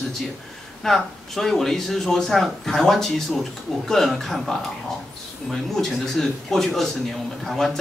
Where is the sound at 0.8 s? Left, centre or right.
Centre.